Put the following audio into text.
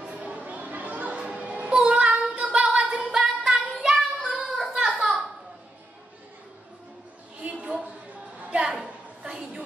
Pulang ke bawah jembatan yang melulur sosok. Hidup dari kehidupan.